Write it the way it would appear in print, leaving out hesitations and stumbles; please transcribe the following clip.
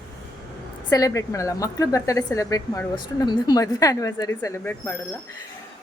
Celebrate ಮಾಡಲ್ಲ. ಮಕ್ಕಳು birthday celebrate ಮಾಡುವಷ್ಟು ನಮ್ಮದು ಮದುವೆ ಆ್ಯನಿವರ್ಸರಿ ಸೆಲೆಬ್ರೇಟ್ ಮಾಡಲ್ಲ.